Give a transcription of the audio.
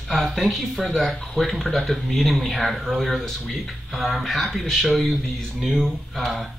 Thank you for that quick and productive meeting we had earlier this week. I'm happy to show you these new